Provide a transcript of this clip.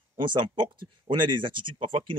On s'emporte, on a des attitudes parfois qui ne